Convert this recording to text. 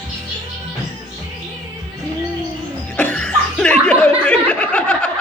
Ne geldi?